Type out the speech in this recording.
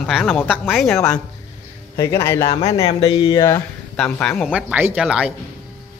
Khoảng là một tấc mấy nha các bạn. Thì cái này là mấy anh em đi tầm khoảng 1m7 trở lại.